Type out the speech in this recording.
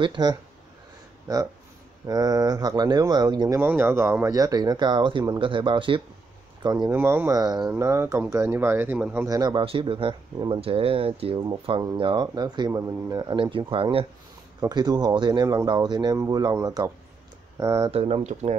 Ít ha. Đó. Hoặc là nếu mà những cái món nhỏ gọn mà giá trị nó cao thì mình có thể bao ship. Còn những cái món mà nó cồng kềnh như vậy thì mình không thể nào bao ship được ha. Nhưng mình sẽ chịu một phần nhỏ đó khi mà anh em chuyển khoản nha. Còn khi thu hộ thì anh em lần đầu thì anh em vui lòng là cọc từ 50.000.